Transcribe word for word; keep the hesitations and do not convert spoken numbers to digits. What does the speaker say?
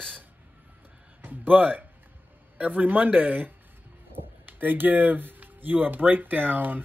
But every Monday, they give you a breakdown.